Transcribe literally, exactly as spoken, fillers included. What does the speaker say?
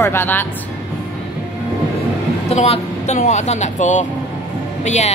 Sorry about that. Don't know why, don't know what I've done that for. But yeah.